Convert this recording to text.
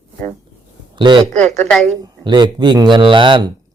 เลข เกิดตัวใด เลขวิ่งเงินล้าน